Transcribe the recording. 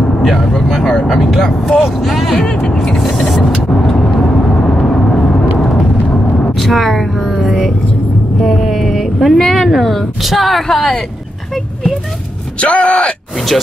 Yeah, I broke my heart. I mean, God, fuck. Char Hut. Hey, banana. Char Hut. Char Hut! We just